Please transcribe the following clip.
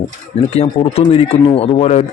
നിനക്ക് ഞാൻ പുറത്തുനിന്നിരിക്കുന്നു. അതുപോലെ.